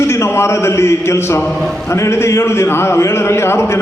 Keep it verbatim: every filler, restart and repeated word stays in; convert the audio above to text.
ದಿನ ವಾರದಲ್ಲಿ ಕೆಲಸ? ನಾನು ಹೇಳಿದೆ, ಏಳು ದಿನ. ಆ ಏಳರಲ್ಲಿ ಆರು ದಿನ.